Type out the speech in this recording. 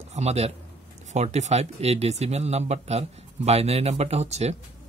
আমাদের 45 এই decimal নাম্বারটার binary নাম্বারটা হচ্ছে।